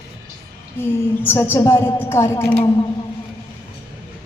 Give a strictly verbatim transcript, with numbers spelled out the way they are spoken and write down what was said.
ఈ స్వచ్ఛ భారత్ కార్యక్రమం.